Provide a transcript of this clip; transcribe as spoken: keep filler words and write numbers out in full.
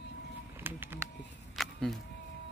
हम्म।